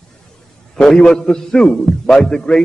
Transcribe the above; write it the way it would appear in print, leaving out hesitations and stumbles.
For he was pursued by the great